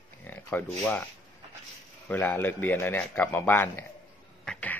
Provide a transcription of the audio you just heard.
คอยดูว่า เวลาเลิกเรียนแล้วเนี่ยกลับมาบ้านเนี่ย อากาศ